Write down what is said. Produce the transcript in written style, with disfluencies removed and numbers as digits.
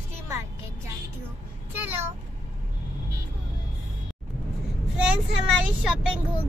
Market जाती हूँ। चलो फ्रेंड्स, हमारी शॉपिंग हो।